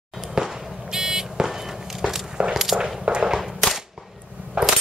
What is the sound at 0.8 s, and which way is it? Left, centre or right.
Buzzer, centre.